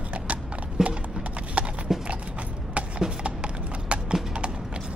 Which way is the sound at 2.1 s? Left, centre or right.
Right.